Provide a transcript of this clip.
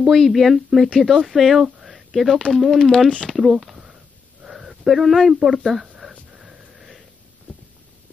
Muy bien, me quedó feo, quedó como un monstruo. Pero no importa.